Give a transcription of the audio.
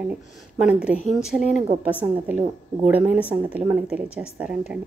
మనం గ్రహించలేని గొప్ప సంగతులు, గూఢమైన సంగతులు మనకు తెలియజేస్తారంటండి.